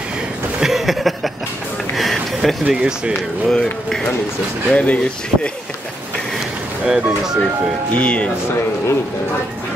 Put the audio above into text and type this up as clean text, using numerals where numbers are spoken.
That nigga said what? That nigga said for eating. Saying anything.